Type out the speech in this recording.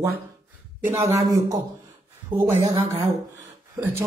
Wa. Vbene a gha vbe okọ, wa ya gha gha o. Ẹtin.